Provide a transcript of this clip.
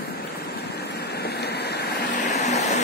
(no speech)